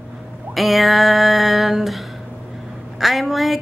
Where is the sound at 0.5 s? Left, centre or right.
Centre.